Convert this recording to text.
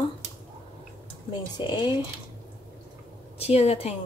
Mình sẽ chia ra thành.